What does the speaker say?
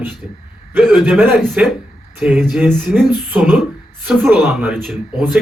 Ve ödemeler ise TC'sinin sonu 0 olanlar için 18.